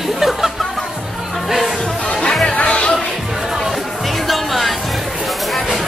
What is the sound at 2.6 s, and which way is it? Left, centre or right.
Music, left.